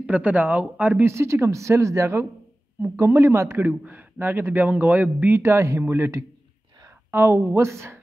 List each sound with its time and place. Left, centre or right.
0.0 s a man's voice: centre; by 8.0 s right